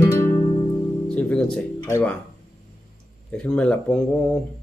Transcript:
Sí, fíjense, ahí va. Déjenme la pongo.